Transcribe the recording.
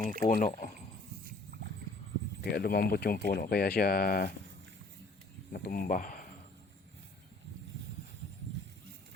Puno. Kaya lumambot yung puno, kaya siya natumba.